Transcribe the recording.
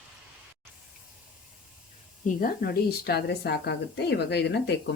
ಈಗ ನೋಡಿ, ಇಷ್ಟಾದರೆ ಸಾಕಾಗುತ್ತೆ. ಇವಾಗ ಇದನ್ನು.